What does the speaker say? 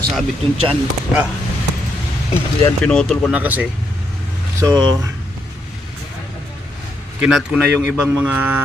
Sabit yung tiyan. Yan, pinutol ko na kasi. So, kinat ko na yung ibang mga